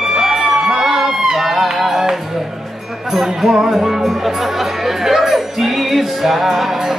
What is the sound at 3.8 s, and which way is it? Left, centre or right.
Music, centre.